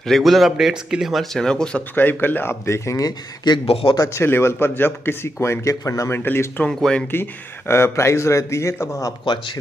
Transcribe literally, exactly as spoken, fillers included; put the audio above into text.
Regular updates के लिए हमारे चैनल को सब्सक्राइब कर लें। आप देखेंगे कि एक बहुत अच्छे लेवल पर जब किसी कॉइन की, एक fundamentally strong coin की प्राइस रहती है, तब हम आपको अच्छे।